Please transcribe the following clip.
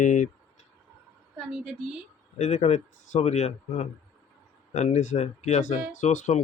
কানিতে দি। এই যে কানিত ছবিরিয়া, হ্যাঁ। আর নিচে কি আছে? Choose from.